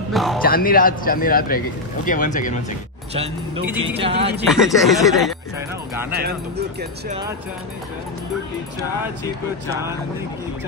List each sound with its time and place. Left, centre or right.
0.1 s music: centre
0.4 s a man's voice: left
4.0 s speech: centre
4.5 s speech: centre
6.1 s speech: right